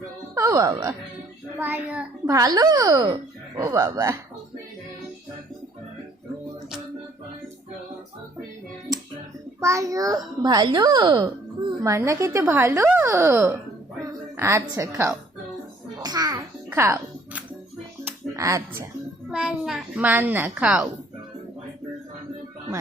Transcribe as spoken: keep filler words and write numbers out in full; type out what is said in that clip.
ও বাবা, ভালো। ও বাবা, ভালো। মান্না খেতে ভালো। আচ্ছা খাও খাও। আচ্ছা মান্না খাও।